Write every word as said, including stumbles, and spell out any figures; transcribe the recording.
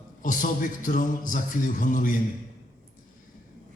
Osoby, którą za chwilę uhonorujemy.